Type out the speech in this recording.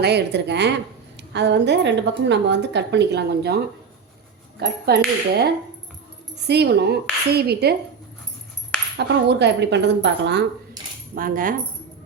வெங்காயம் எடுத்திருக்கேன். அதை வந்து ரெண்டு பக்கமும் நம்ம வந்து கட் பண்ணிக்கலாம். கொஞ்சம் கட் பண்ணிவிட்டு சீவணும். சீவிட்டு அப்புறம் ஊறுகாய் எப்படி பண்ணுறதுன்னு பார்க்கலாம் வாங்க.